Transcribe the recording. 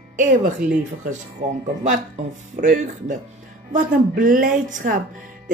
Eeuwig leven geschonken. Wat een vreugde. Wat een blijdschap.